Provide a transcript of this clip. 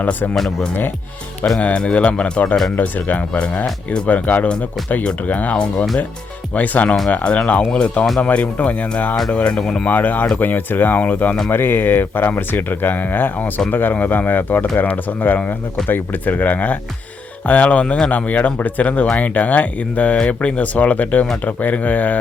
நல்லா செம்மண் பூமி பாருங்கள். இதெல்லாம் பாருங்கள், தோட்டம் ரெண்டு வச்சுருக்காங்க பாருங்கள். இது பாருங்கள், காடு வந்து குத்தகைக்கு விட்டுருக்காங்க. அவங்க வந்து வயசானவங்க, அதனால் அவங்களுக்கு தகுந்த மாதிரி மட்டும் கொஞ்சம் அந்த ஆடு 2-3 மாடு ஆடு கொஞ்சம் வச்சுருக்காங்க. அவங்களுக்கு தகுந்த மாதிரி பராமரிச்சுக்கிட்டு இருக்காங்கங்க. அவங்க சொந்தக்காரவங்க தான், அந்த தோட்டத்துக்காரவங்களோட சொந்தக்காரவங்க வந்து குத்தகைக்கு பிடிச்சிருக்கிறாங்க. அதனால் வந்துங்க நம்ம இடம் பிடிச்சிருந்து வாங்கிட்டாங்க. இந்த எப்படி இந்த சோளத்தட்டு மற்ற பயிருங்க.